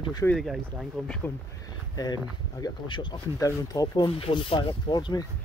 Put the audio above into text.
I'll show you the guys the angle I'm showing. I'll get a couple of shots up and down on top of them, pulling the fire up towards me.